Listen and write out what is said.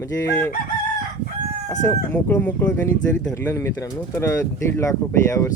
म्हणजे असं मोकळं मोकळं गणित जरी धरलं ना मित्रांनो, तर 1.5 लाख रुपये यावर्षी.